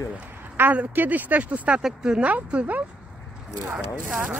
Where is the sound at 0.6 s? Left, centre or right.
Right.